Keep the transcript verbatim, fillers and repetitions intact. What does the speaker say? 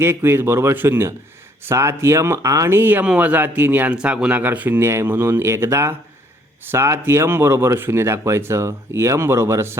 एकवीस बरोबर शून्य. सात यम आणि यम वजा तीन यांचा गुणाकार शून्य आहे, म्हणून एकदा सात यम बरोबर शून्य दाखवायचं, यम बरोबर.